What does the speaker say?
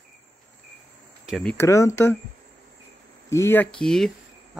Aqui a micranta. E aqui a